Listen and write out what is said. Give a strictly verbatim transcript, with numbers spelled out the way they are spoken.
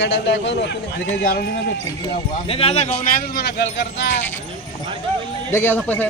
आणि काही गॅरंटी नाही भेटते. दादा गहू नाही म्हणा गल करता. देख याचा पैसा.